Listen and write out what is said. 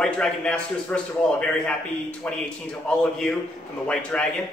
White Dragon Masters, first of all, a very happy 2018 to all of you from the White Dragon.